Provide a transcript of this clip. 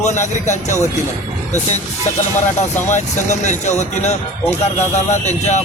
नागरिकांच्या वतीनं तसेच सकल मराठा समाज संगमनेरच्या वतीनं ओंकार दादाला त्यांच्या.